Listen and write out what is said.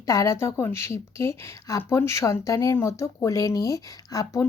তারা তখন শিবকে আপন সন্তানের মতো কোলে নিয়ে আপন।